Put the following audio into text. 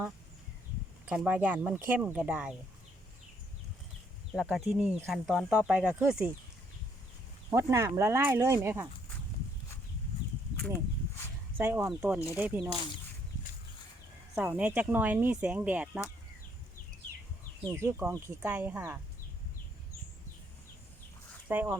คันว่าย้านมันเค็มก็ได้ แล้วก็ที่นี่ขั้นตอนต่อไปก็คือสิหดน้ำละลายเลยไหมค่ะ นี่ ใส่อ้อมต้นเลยได้พี่น้อง เสาเนี่ยจักหน่อยมีแสงแดดเนาะ นี่คือกองขี้ไก่ค่ะ ใส่อ้อม